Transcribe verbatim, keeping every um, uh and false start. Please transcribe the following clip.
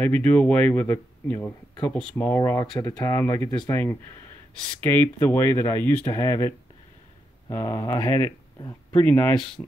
Maybe do away with a you know a couple small rocks at a time. Like get this thing scaped the way that I used to have it. Uh, I had it pretty nice.